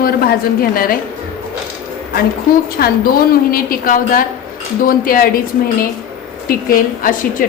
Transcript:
वर भाजून घेणार आहे आणि खूप छान 2 महिने टिकावदार, 2 ते 2.5 महिने टिकेल अशी चटणी.